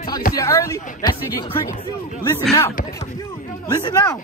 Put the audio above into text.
Talking shit early, that shit get crickets. Listen now. Listen now.